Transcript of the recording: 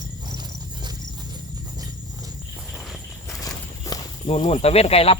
นู่นๆ ตะเว็นใกล้ลับ